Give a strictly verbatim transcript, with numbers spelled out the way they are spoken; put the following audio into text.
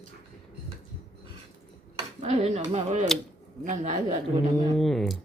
ไม่เห็นออกมาว่าเลยนั่นหลายเสือ อื ดูนะแม่ ม